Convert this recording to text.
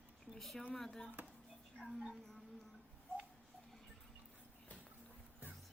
Bir şey olmadı.